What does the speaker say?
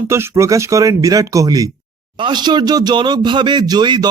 অসন্তোষ প্রকাশ করেন বিরাট কোহলি। আশ্চর্যজনকভাবে জয়ী।